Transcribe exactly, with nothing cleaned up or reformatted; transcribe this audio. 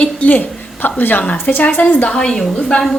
Etli patlıcanlar seçerseniz daha iyi olur. Ben